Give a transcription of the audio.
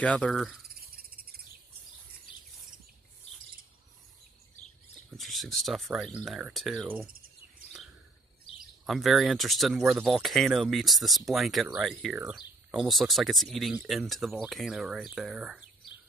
Together. Interesting stuff right in there too. I'm very interested in where the volcano meets this blanket right here. It almost looks like it's eating into the volcano right there.